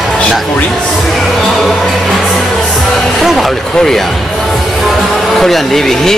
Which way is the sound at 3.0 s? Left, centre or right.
Centre.